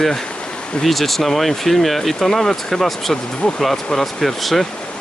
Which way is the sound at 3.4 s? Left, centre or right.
Left.